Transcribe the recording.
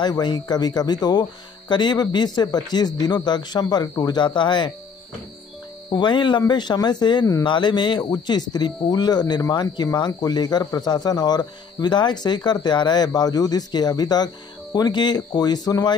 वहीं कभी कभी तो करीब 20 से 25 दिनों तक संपर्क टूट जाता है। वहीं लंबे समय से नाले में उच्च स्तरीय पुल निर्माण की मांग को लेकर प्रशासन और विधायक से करते आ रहे हैं, बावजूद इसके अभी तक उनकी कोई सुनवाई।